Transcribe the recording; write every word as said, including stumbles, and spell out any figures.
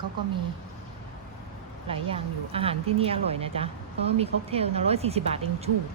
เขาก็มี หลายอย่างอยู่อาหารที่นี่อร่อยนะจ๊ะก็มีค็อกเทลนะร้อยสี่สิบาทเองชู่